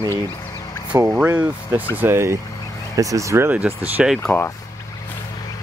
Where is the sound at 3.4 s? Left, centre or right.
Right.